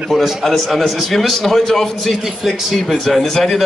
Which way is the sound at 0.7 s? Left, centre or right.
Centre.